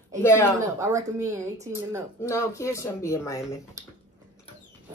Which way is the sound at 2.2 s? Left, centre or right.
Centre.